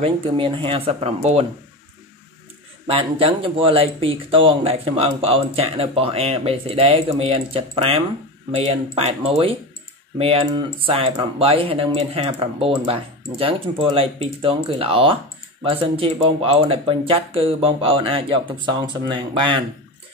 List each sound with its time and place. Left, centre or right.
0.0 s speech: centre
2.9 s speech: right